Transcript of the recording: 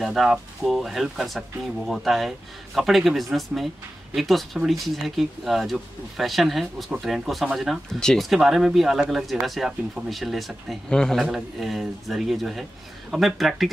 ज़्यादा आपको हेल्प कर सकती हैं वो होता है कपड़े के बिज़नेस में। एक तो सबसे बड़ी चीज़ है कि जो फैशन है उसको ट्रेंड को समझना, जी। उसके बारे में भी अलग अलग जगह से आप इंफॉर्मेशन ले सकते हैं, अलग अलग ज़रिए जो है। अब मैं प्रैक्टिकल।